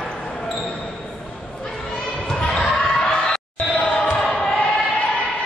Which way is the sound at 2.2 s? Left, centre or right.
Centre.